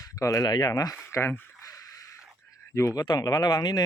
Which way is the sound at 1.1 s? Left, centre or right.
Left.